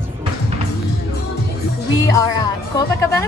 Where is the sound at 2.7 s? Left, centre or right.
Centre.